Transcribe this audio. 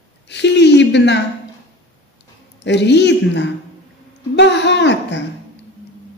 Хлібна, рідна, багата.